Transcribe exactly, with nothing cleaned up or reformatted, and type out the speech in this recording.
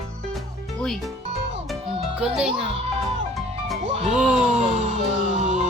Uy, ang galing ah. Ooh!